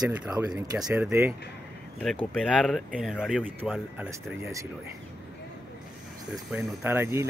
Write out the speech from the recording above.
En el trabajo que tienen que hacer de recuperar en el horario habitual a la estrella de Siloé. Ustedes pueden notar allí.